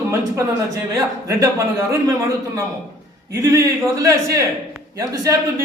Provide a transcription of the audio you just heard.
మంచి పని అన్నా చేయవయ్యా రెడ్డప్పన్న గారు అని మేము అడుగుతున్నాము. ఇది వదిలేసి ఎంతసేపు.